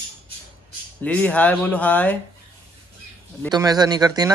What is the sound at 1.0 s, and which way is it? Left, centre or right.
Speech, centre.